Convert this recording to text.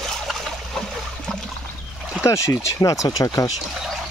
Ty też idź, na co czekasz?